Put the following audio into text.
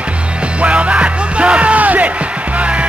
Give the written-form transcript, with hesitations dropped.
Well, that's tough shit!